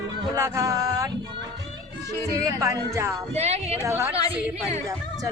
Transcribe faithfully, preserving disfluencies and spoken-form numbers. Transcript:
Kolaghat Shere Punjab, Kolaghat Shere Punjab.